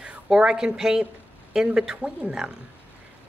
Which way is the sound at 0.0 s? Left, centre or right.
Centre.